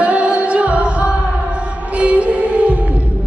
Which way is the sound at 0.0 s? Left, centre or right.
Right.